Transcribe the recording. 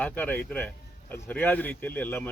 ಸಹಕಾರ ಇದ್ದರೆ ಅದು ಸರಿಯಾದ ರೀತಿಯಲ್ಲಿ ಎಲ್ಲ.